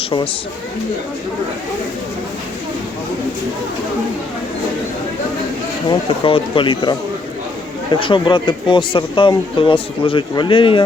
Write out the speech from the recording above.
Залишилось. Ось така от палітра. Якщо брати по сортам, то у нас тут лежить Валерія.